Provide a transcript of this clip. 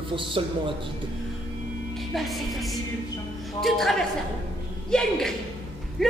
Faut seulement un guide. Eh ben, c'est facile. Tu traverses la route, il y a une grille. Le